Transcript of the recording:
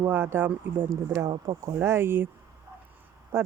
Układam i będę brała po kolei.